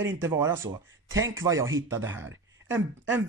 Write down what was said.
Inte vara så. Tänk vad jag hittade här. En.